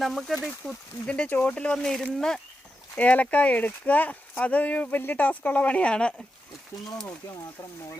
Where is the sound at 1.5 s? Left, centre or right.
Left.